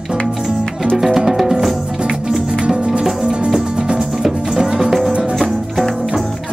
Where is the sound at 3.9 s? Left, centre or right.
Centre.